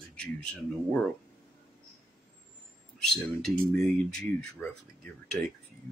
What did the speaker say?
The Jews in the world. 17 million Jews, roughly, give or take a few.